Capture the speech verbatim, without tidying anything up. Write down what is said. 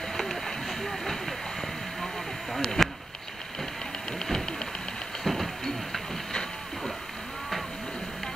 ダメだ。ほら。